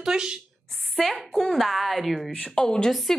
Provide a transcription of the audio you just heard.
Secundários ou de